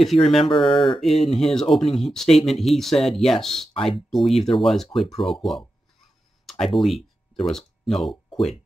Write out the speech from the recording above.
If you remember in his opening statement, he said, yes, I believe there was quid pro quo. I believe there was no quid.